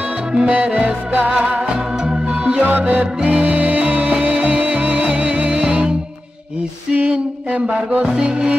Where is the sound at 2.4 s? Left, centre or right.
Right.